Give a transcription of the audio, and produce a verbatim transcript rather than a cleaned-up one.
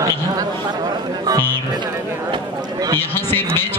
और यहाँ से मैच।